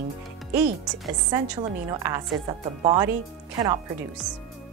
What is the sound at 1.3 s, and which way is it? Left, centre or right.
A woman's voice, centre.